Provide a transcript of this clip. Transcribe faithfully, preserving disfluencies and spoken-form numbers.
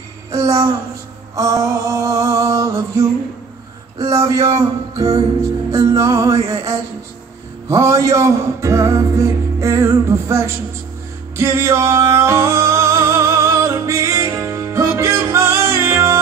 Loves all of you. Love your curves and all your edges, all your perfect imperfections. Give your all to me. I'll give my